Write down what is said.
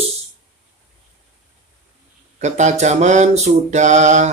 Ketajaman sudah